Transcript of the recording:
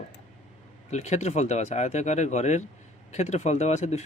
তাহলে ক্ষেত্রফল দেওয়া আছে, আয়তাকারের ঘরের ক্ষেত্রফল দেওয়া আছে।